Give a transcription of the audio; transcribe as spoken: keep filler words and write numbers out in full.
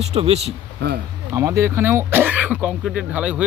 যথেষ্ট বেশি। হ্যাঁ। আমাদের এখানেও কংক্রিটের ঢালাই হয়ে।